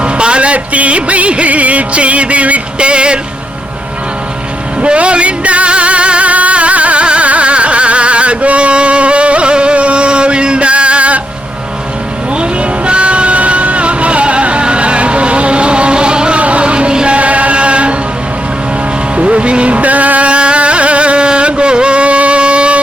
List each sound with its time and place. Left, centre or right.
0.0 s music: right
4.8 s music: right
12.4 s music: right
19.1 s music: right